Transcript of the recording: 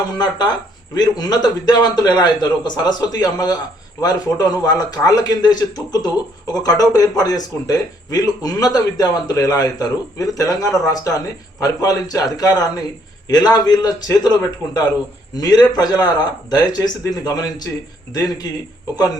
ఉన్నట్ట? వీరు ఉన్నత విద్యావంతులు ఎలా అవుతారు? ఒక సరస్వతి అమ్మ వారి ఫోటోను వాళ్ళ కాళ్ళ కిందేసి తొక్కుతూ ఒక కటౌట్ ఏర్పాటు చేసుకుంటే వీళ్ళు ఉన్నత విద్యావంతులు ఎలా అవుతారు? వీళ్ళు తెలంగాణ రాష్ట్రాన్ని పరిపాలించే అధికారాన్ని ఎలా వీళ్ళ చేతిలో పెట్టుకుంటారు? మీరే ప్రజలారా దయచేసి దీన్ని గమనించి దీనికి ఒక